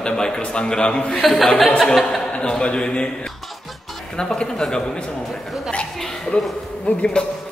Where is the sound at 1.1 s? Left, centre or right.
Centre.